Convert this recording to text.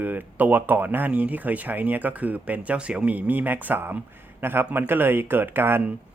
ตัวก่อนหน้านี้ที่เคยใช้เนี่ยก็คือเป็นเจ้า Xiaomi Mi Max 3 นะครับ มันก็เลยเกิดการ